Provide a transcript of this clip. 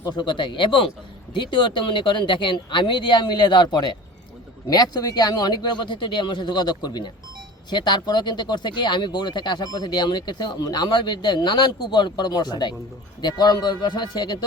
প্রশ্ন করে থাকি। এবং দ্বিতীয়ত মনে করেন দেখেন, আমি রিয়া মিলে দেওয়ার পরে ম্যাক্স ছবিকে আমি অনেকবার বলছি তুই রিয়া সাথে যোগাযোগ করবি না, সে তারপরেও কিন্তু করছে কি, আমি বগুড়া থেকে আসার পরে রিয়ামণির কাছে আমার বিরুদ্ধে নানান কুপরামর্শ দেয়, যে পরামর্শ সে কিন্তু।